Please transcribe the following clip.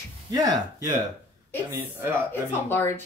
Yeah, yeah. It's a large.